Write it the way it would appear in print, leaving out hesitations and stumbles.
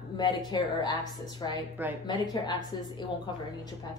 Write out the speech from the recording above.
Medicare or Access, right? Right. Medicare Access, it won't cover any naturopathic.